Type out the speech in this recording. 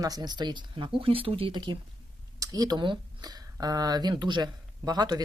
У нас він стоїть на кухні студії такі, і тому він дуже багато.